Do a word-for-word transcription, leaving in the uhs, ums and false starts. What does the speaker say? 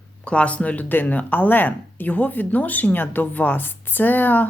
класною людиною, але його відношення до вас — це.